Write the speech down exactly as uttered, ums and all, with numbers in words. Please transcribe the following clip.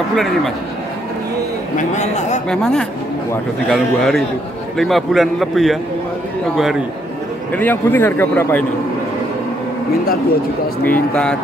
Bulan ini, Mas? Meh mana? Meh mana? Waduh, tinggal nunggu hari itu. Lima bulan lebih ya, nunggu hari. Ini yang bunting harga berapa ini? Minta dua juta setengah. Minta.